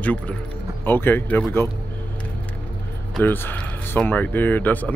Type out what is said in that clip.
Jupiter. Okay, there we go. There's some right there. I